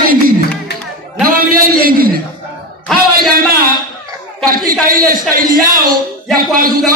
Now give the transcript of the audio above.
Jengine, nawaambieni jengine, hawa jamaa katika ile staili yao ya kuwazuga.